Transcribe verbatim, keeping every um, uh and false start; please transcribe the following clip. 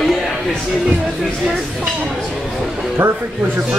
Perfect was your first.